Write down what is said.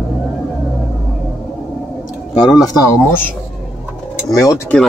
Παρ' όλα αυτά όμως, με ό,τι και να